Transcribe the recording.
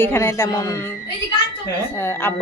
এখানে তেমন।